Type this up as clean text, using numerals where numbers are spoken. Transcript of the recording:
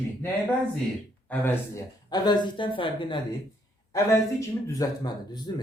Nəyə bənzəyir? Əvəzliyə. Əvəzlikdən fərqi nədir? Əvəzlik kimi düzəltmədir, düzdürmü?